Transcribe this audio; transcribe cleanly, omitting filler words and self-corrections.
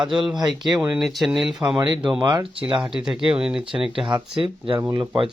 কাজল ভাইকে, উনি নিচ্ছেন নীলফামারী ডোমার চিলাহাটি থেকে, উনি নিচ্ছেন একটি হাত ছিপ যার মূল্য